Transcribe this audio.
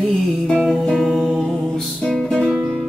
Venimos.